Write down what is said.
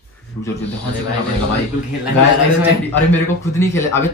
रुक जाओ, ध्यान से खेलना पड़ेगा भाई। बिल्कुल खेलना नहीं आ रहा इसमें। अरे मेरे को खुद नहीं खेले। अबे।